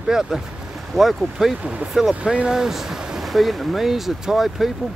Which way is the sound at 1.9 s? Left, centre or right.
Centre.